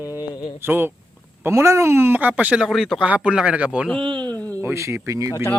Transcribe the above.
So, pamula nung makapasyal ako rito, kahapon lang kayo nag-abono. O, isipin nyo, At saka